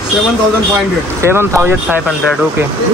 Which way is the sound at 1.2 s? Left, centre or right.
Centre.